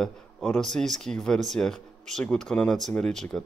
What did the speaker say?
O rosyjskich wersjach przygód Conana Cymeryjczyka.